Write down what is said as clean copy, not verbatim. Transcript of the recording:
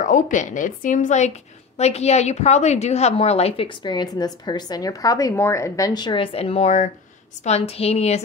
Open. It seems like, yeah, you probably do have more life experience than this person. You're probably more adventurous and more spontaneous.